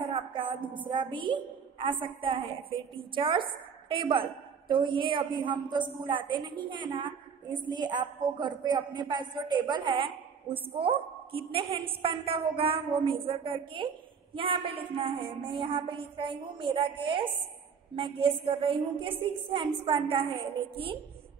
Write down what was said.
आपका दूसरा भी आ सकता है। फिर टीचर्स टेबल, तो ये अभी हम तो स्कूल आते नहीं है ना, इसलिए आपको घर पे अपने पास जो टेबल है उसको कितने हैंड स्पैन का होगा वो मेज़र करके यहाँ पे लिखना है। मैं यहाँ पे लिख रही हूँ, मेरा गेस, मैं गेस कर रही हूँ कि 6 हैंड स्पैन का है, लेकिन।